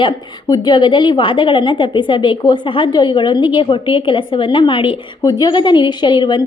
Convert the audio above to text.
ಉದ್ಯೋಗದಲ್ಲಿ ವಾದಗಳನ್ನು ತಪ್ಪಿಸಬೇಕು. ಸಹೋದ್ಯೋಗಿಗಳೊಂದಿಗೆ ಒಟ್ಟಿಗೆ ಕೆಲಸವನ್ನು ಮಾಡಿ. ಉದ್ಯೋಗದ ನಿರೀಕ್ಷೆಯಲ್ಲಿರುವಂಥ.